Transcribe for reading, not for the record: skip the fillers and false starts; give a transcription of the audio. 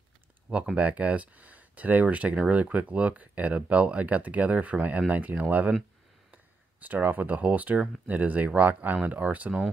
Welcome back, guys. Today we're just taking a really quick look at a belt I got together for my M1911. Start off with the holster. It is a Rock Island Arsenal.